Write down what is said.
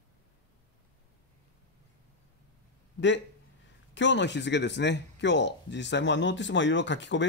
で、今日の日付ですね。今日実際、notice もいろいろ書き込め。